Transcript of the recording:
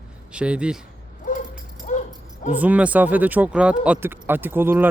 Şey değil. Uzun mesafede çok rahat atik olurlar.